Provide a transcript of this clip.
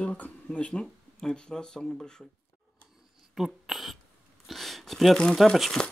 Начну на этот раз самый большой. Тут спрятаны тапочки.